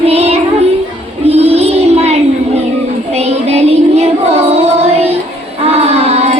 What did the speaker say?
സ്നേഹം ഈ മണ്ണിൽ പെയ്തലിഞ്ഞു പോയി. ആ.